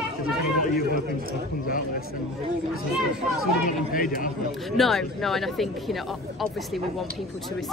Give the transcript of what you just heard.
What are you hoping comes out of this? And some of it paid yet, No, and I think, you know, obviously we want people to receive.